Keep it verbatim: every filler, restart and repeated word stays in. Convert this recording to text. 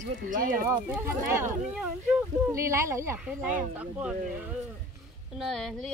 Đi lấy lấy giờ biết lấy.